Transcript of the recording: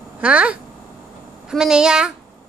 嚇？係咪你啊？